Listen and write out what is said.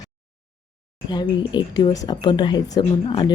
ह्यावेळी एक दिवस आपण राहायचं म्हणून आले.